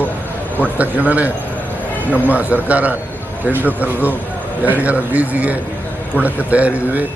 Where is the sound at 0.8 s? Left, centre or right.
Right.